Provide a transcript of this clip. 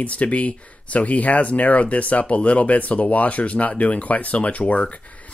To be. So he has narrowed this up a little bit so the washer's not doing quite so much work.